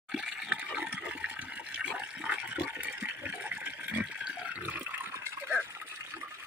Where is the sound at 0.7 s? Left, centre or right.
Centre.